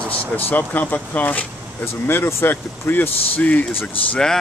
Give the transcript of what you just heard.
A subcompact car. As a matter of fact, the Prius C is exactly.